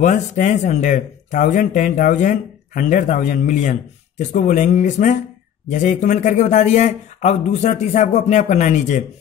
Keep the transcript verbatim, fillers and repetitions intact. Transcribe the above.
Ones, tens, hundred, thousand, ten thousand, hundred thousand, million. तो इसको बोलेंगे इंग्लिश में। जैसे एक तो मैंने करके बता दिया है, अब दूसरा तीसरा आपको अपने आप करना है नीचे।